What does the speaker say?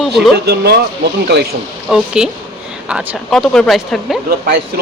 শীতের জন্য নতুন কালেকশন। ওকে, আচ্ছা, কত করে প্রাইস থাকবে? এগুলো প্রাইস ছিল।